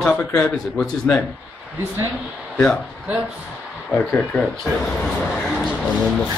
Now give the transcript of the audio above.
Type of crab is it? What's his name? This name? Yeah. Crabs. Okay, crabs. And then the